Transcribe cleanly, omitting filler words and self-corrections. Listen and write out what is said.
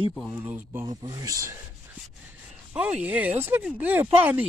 Keep on those bumpers. Oh yeah, it's looking good. Probably need